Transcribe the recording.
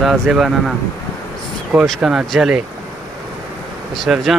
دا زیبا ننا کوشک ئنا جل ءِ۔ اشرف جان۔